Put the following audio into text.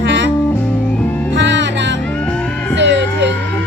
คะ ท่ารำสื่อถึง